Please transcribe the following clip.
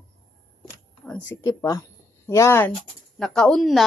Ang sikip ah. Yan. Naka-on na.